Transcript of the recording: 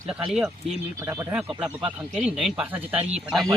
એટલે ખાલી 2 મિનિટ ફટાફટ હે, કપડા બપડા ખંકેરી લઈને પાછા જતા રહીએ ફટાફટ.